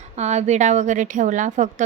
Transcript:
विडा वगैरे ठेवला फक्त.